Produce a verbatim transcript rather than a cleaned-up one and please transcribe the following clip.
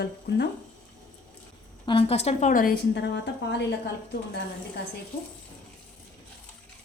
కలుపుకుందాం. మనం custard powder వేసిన తర్వాత పాలు ఇలా కలుపుతూ ఉండాలండి కాసేపు.